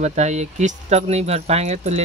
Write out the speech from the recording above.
बताइए, किस्त तक नहीं भर पाएंगे तो ले।